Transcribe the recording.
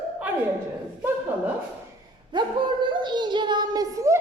arayacağız. Bakalım. Raporların incelenmesini.